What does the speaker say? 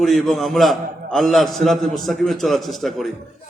করি এবং আমরা আল্লাহর সিরাতে মুস্তাকিমে চলার চেষ্টা করি।